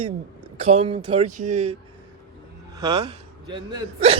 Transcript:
Come Turkey. Ha? Cennet.